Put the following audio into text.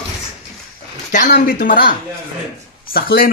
क्या नाम भी तुम्हारा? सकलेन.